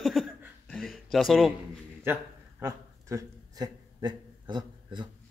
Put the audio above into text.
자, 서로. 시작. 하나, 둘, 셋, 넷, 다섯, 여섯.